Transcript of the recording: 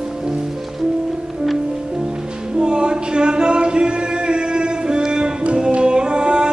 What can I give him for?